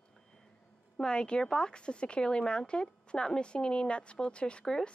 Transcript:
My gearbox is securely mounted. It's not missing any nuts, bolts, or screws.